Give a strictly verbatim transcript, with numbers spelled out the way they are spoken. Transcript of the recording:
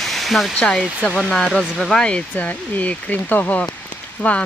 Навчається, вона розвивається і, крім того, вам.